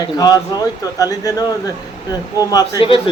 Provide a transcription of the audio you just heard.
খাওয়ার পর ওই তো তাহলে যেন কম আছে।